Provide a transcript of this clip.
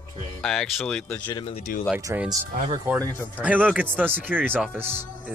Trains. I actually legitimately do like trains. I have recordings of trains. Hey, look, it's the security's office.